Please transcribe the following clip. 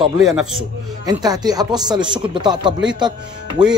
الطبلية نفسه. انت هتوصل ال socket بتاع طبليتك.